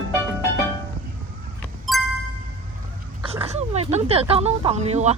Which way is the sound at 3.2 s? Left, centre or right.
Centre.